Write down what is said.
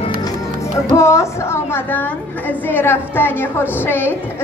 Боз омадан зи рафтани хуршед.